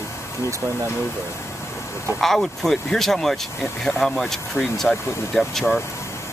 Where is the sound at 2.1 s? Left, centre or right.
Centre.